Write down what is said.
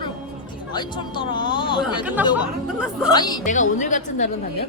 와인처럼 달아. 뭐야, 끝났어? 끝났어? 아니 내가 오늘 같은 날은 하면?